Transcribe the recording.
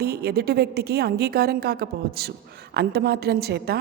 ఎదుటి వ్యక్తికి అంగీకారం కాకపోవచ్చు. అంతమాత్రం చేత.